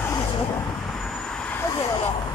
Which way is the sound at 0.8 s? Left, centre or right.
Centre.